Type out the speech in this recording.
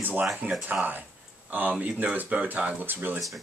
He's lacking a tie, even though his bow tie looks really spectacular.